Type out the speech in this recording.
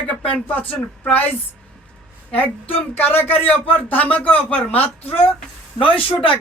একটা প্যান্ট পাচ্ছেন, প্রাইস একদম কারাকারি অফার, ধামাকা অফার, মাত্র 900 টাকা।